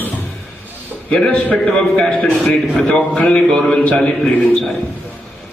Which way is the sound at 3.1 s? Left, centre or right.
Centre.